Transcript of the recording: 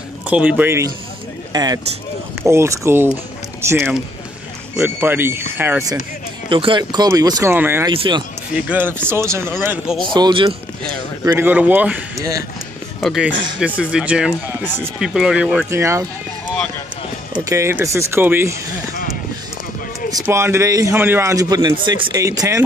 Kobe Brady at Old School Gym with Buddy Harrison. Yo, Kobe, what's going on, man? How you feeling? Feel good. Soldier, I'm ready to go to war. Soldier? Yeah, ready to go to war? Yeah. Okay, this is the gym. This is people out here working out. Okay, this is Kobe. Spawn today, how many rounds you putting in? 6, 8, 10?